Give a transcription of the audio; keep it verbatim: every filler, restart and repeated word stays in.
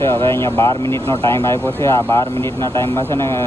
હવે અહીંયા બાર મિનિટનો ટાઈમ આપ્યો છે. આ બાર મિનિટના ટાઈમમાં છે ને.